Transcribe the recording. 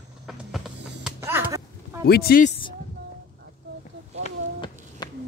8-6.